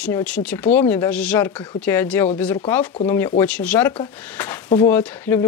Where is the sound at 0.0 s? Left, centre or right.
Centre.